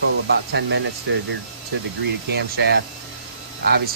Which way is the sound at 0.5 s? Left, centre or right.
Right.